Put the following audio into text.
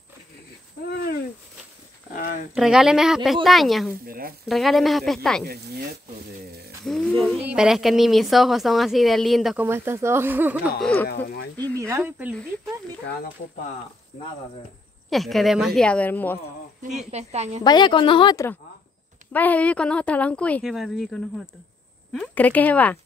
Regáleme esas pestañas. Regáleme esas pestañas. Pero es que ni mis ojos son así de lindos como estos ojos. No, no, no hay. Y mira, mi peludito, mira. Ya no ocupa nada de... Es que es demasiado hermoso. No. Pestañas. Vaya con nosotros. Vaya a vivir con nosotros a la Uncuy. ¿Qué va a vivir con nosotros? ¿Cree que se va?